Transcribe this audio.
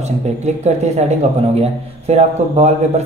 Option पे click करते ही setting open हो गया। फिर आपको वॉलपेपर।